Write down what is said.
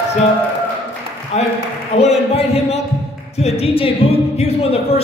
So I want to invite him up to the DJ booth. He was one of the first.